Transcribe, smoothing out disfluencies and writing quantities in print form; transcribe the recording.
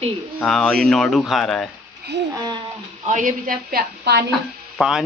हाँ, और ये नोडू खा रहा है। और ये बेचारा पानी। पानी।